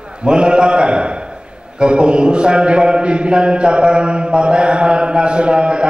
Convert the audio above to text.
Menetapkan kepengurusan Dewan Pimpinan Cabang Partai Amanat Nasional.